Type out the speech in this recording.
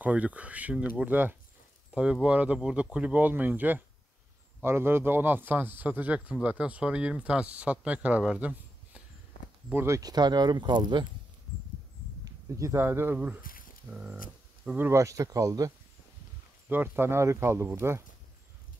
Koyduk. Şimdi burada tabi bu arada burada kulübe olmayınca arıları da 16 tane satacaktım zaten. Sonra 20 tane satmaya karar verdim. Burada 2 tane arım kaldı. 2 tane de öbür başta kaldı. 4 tane arı kaldı burada.